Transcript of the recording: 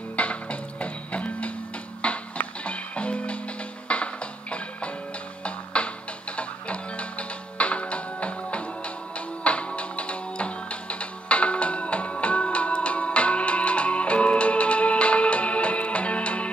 (no speech)